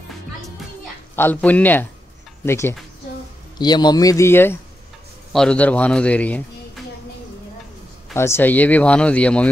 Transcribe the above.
अल्पुण्य। देखिए ये मम्मी दी है और उधर भानु दे रही है। अच्छा ये भी भानु दी है, मम्मी।